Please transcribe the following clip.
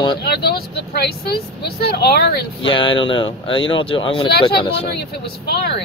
Are those the prices? What's that R in front? Yeah, I don't know. You know what I'll do? I'm going to click on this one. I'm wondering if it was foreign.